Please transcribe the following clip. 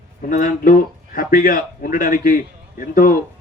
ఉన్న దాంట్లో హ్యాపీగా ఉండడానికి ఎంతో.